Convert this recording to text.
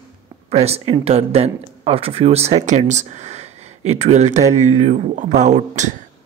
Press enter. Then after a few seconds it will tell you about.